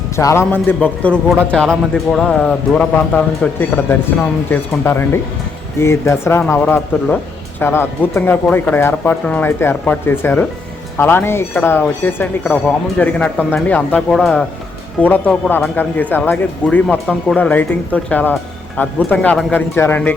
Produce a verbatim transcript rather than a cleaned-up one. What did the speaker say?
చాలామంది భక్తులు కూడా చాలామంది కూడా దూర ప్రాంతాల నుంచి వచ్చి ఇక్కడ దర్శనం చేసుకుంటారండి. ఈ దసరా నవరాత్రుల్లో చాలా అద్భుతంగా కూడా ఇక్కడ ఏర్పాట్లను అయితే ఏర్పాటు చేశారు. అలానే ఇక్కడ వచ్చేసండి, ఇక్కడ హోమం జరిగినట్టుందండి. అంతా కూడా పూలతో కూడా అలంకరణ చేశారు. అలాగే గుడి మొత్తం కూడా లైటింగ్తో చాలా అద్భుతంగా అలంకరించారండి.